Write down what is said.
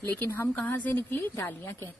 लेकिन हम कहाँ से निकले? डालियां कहते।